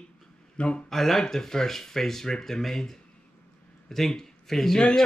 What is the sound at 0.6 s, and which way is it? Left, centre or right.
Speech, left.